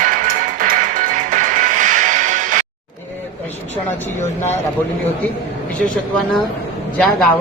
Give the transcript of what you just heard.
प्रशिक्षणाची योजना राबवलेली होती. विशेषत्वानं ज्या गावात.